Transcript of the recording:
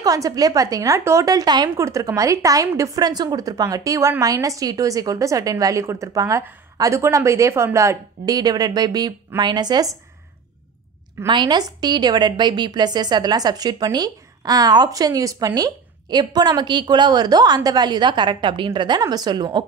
கான்செப்ட்லேயே பார்த்தீங்கன்னா total time கொடுத்துருக்க மாதிரி டைம் டிஃப்ரென்ஸும் கொடுத்துருப்பாங்க. T1 minus T2 is equal to certain value கொடுத்துருப்பாங்க. அதுக்கும் நம்ம இதே formula D divided by B minus S minus T divided by B plus S அதெல்லாம் சப்ஸ்டியூட் பண்ணி ஆப்ஷன் யூஸ் பண்ணி எப்போ நமக்கு ஈக்குவலாக வருதோ அந்த வேல்யூ தான் கரெக்ட் அப்படின்றத நம்ம சொல்லுவோம்.